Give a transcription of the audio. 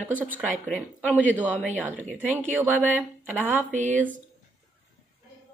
को सब्सक्राइब करें और मुझे दुआ में याद रखें। Thank you, bye bye, अल्लाह हाफिज़।